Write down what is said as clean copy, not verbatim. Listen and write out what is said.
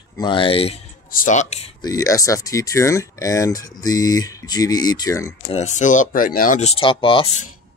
My stock, the SFT tune, and the GDE tune. I'm gonna fill up right now, just top off.